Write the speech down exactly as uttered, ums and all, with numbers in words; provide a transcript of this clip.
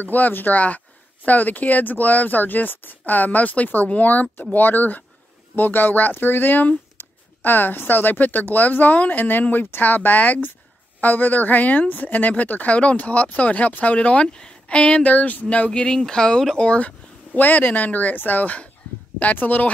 Gloves dry. So the kids' gloves are just uh, mostly for warmth. Water will go right through them. Uh, so they put their gloves on, and then we tie bags over their hands and then put their coat on top so it helps hold it on. And there's no getting cold or wet in under it. So that's a little